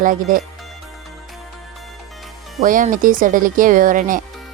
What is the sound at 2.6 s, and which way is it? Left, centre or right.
Speech, centre.